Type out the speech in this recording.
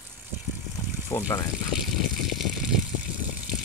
Fontanella.